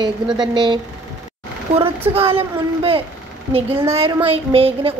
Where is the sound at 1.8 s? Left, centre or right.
Right.